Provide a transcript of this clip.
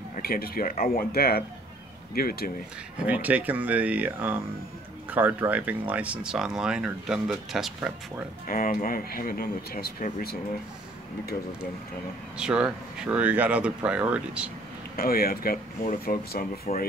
I can't just be like, I want that, give it to me. Have you taken the car driving license online or done the test prep for it? I haven't done the test prep recently because I've been kind of... Sure, you got other priorities. Oh yeah, I've got more to focus on before I